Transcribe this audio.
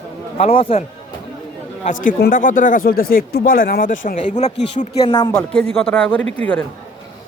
ভালো আছেন? আজকে কোনটা কত টাকা চলতেছে একটু বলেন আমাদের সঙ্গে। এগুলো কি শুটকি এর নাম বল, কেজি কত টাকা করে বিক্রি করেন?